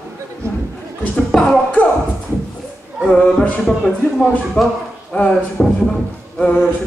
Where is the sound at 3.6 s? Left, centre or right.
Centre.